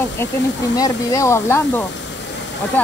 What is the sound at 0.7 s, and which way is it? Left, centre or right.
Speech, centre.